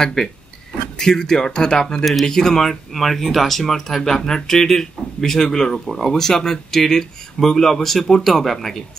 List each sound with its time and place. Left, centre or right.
0.0 s speech: centre